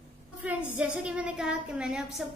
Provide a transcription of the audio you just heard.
Friends, जैसा कि मैंने कहा कि मैंने आप सब।